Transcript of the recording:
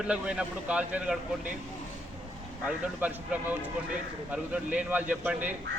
పోయినప్పుడు కాలు చేతులు కడుక్కోండి, మరుగుదొడ్లు పరిశుభ్రంగా ఉంచుకోండి, మరుగుదొడ్లు లేని వాళ్ళు చెప్పండి.